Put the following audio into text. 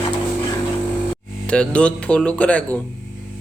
તો દૂધ ફૂલ ઉકરાગું.